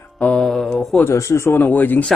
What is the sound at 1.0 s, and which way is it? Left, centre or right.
Speech, left.